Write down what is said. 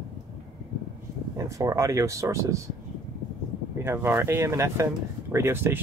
And for audio sources, we have our AM and FM radio station.